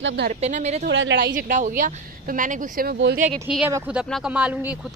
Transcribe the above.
मतलब घर पे ना मेरे थोड़ा लड़ाई झगड़ा हो गया, तो मैंने गुस्से में बोल दिया कि ठीक है मैं खुद अपना कमा लूँगी, खुद।